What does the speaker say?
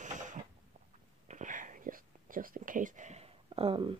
Just in case.